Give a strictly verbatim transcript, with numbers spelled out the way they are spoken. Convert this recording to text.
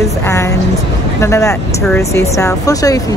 And none of that touristy stuff. We'll show you a few.